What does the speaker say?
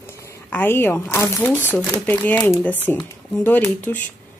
Aí, ó, avulso, eu peguei ainda, assim, um Doritos.